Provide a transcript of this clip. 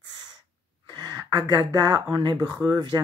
Agada en hébreu vient